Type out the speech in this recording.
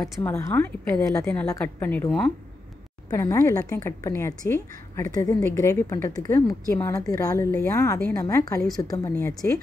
பச்சை மிளகா. இப்போ இதை எல்லாத்தையும் நல்லா கட் பண்ணிவிடுவோம். இப்போ நம்ம எல்லாத்தையும் கட் பண்ணியாச்சு. அடுத்தது இந்த கிரேவி பண்ணுறதுக்கு முக்கியமானது இறால் இல்லையா, அதையும் நம்ம கழுவி சுத்தம் பண்ணியாச்சு.